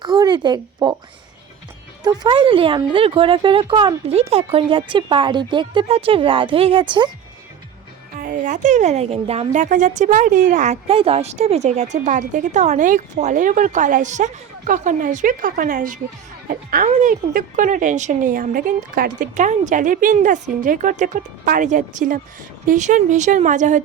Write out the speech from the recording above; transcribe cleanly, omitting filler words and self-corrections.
ঘুরে দেখবো। তো ফাইনালি আমাদের ঘোরাফেরা কমপ্লিট, এখন যাচ্ছি বাড়ি। দেখতে পাচ্ছ রাত হয়ে গেছে। আর রাতের বেলায় কিন্তু আমরা এখন যাচ্ছি বাড়ি। রাত প্রায় 10টা বেজে গেছে। বাড়ি থেকে তো অনেক ফলের উপর কল আসছে, কখন আসবে কখন আসবে। আর আমাদের কিন্তু কোনো টেনশন নেই, আমরা কিন্তু গাড়িতে গান চালিয়ে বিন্দাস এনজয় করতে করতে বাড়ি যাচ্ছিলাম। ভীষণ ভীষণ মজা হচ্ছে।